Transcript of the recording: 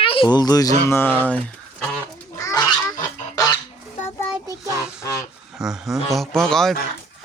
Buldu Cınay. Baba hadi gel. Hı. Bak bak Alp.